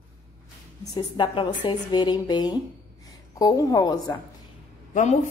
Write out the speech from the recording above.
Não sei se dá pra vocês verem bem. Com rosa. Vamos